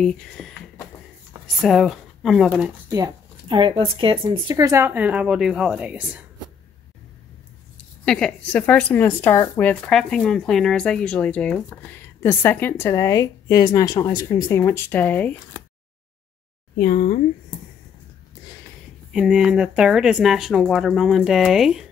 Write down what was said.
So I'm loving it. Yeah. All right, let's get some stickers out and I will do holidays. Okay, so first I'm going to start with Craft Penguin Planner as I usually do. The second today is National Ice Cream Sandwich Day. Yum. And then the third is National Watermelon Day.